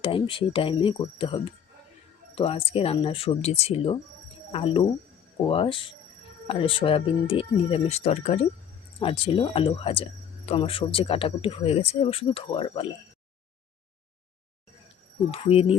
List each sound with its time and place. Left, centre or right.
0.0 s speech: left
15.3 s speech: left